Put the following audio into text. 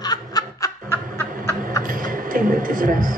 Tem muitas.